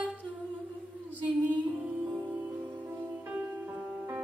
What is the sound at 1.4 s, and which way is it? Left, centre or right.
Female singing, right.